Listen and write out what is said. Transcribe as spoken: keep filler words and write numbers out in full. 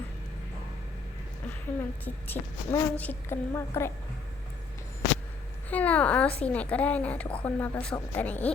ให้มันชิดชิดๆไม่ต้องชิดกันมากก็ได้ ให้เราเอาสีไหนก็ได้นะ ทุกคนมาผสมกันอย่างนี้